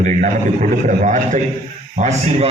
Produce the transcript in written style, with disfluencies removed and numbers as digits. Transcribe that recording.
நமக்கு கொடுக்கிற வார்த்தை ஆசீர்வாதம்.